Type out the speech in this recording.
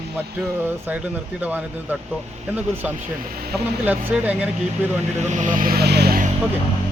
മറ്റു സൈഡിൽ നിർത്തിയിട്ട വാഹനത്തിന് തട്ടോ എന്നൊക്കെ ഒരു സംശയമുണ്ട്. അപ്പോൾ നമുക്ക് ലെഫ്റ്റ് സൈഡ് എങ്ങനെ കീപ്പ് ചെയ്ത് വണ്ടി എടുക്കണം എന്നുള്ളത് നമുക്ക് കണ്ടുനോക്കാം. ഓക്കെ.